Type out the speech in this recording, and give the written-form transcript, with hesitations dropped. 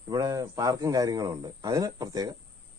ഇവിടെ പാർക്കും കാര്യങ്ങളുണ്ട്, അതിന് പ്രത്യേക.